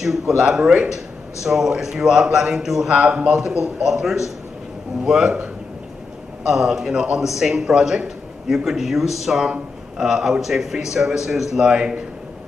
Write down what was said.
You collaborate. So if you are planning to have multiple authors work on the same project, you could use some, I would say, free services like